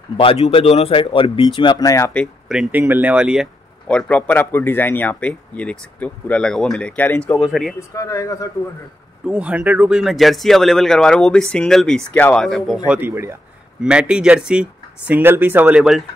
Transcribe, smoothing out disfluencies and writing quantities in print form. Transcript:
बाजू पे दोनों साइड और बीच में अपना यहाँ पे प्रिंटिंग मिलने वाली है और प्रॉपर आपको डिज़ाइन यहाँ पे ये देख सकते हो पूरा लगा हुआ मिलेगा। क्या रेंज का होगा सर ये? इसका रहेगा sir 200। 200 rupees में जर्सी अवेलेबल करवा रहे हो, वो भी सिंगल पीस। क्या बात है, बहुत ही बढ़िया। मैटी Jersey single piece available.